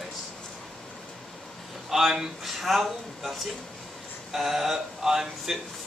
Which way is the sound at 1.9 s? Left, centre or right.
Centre.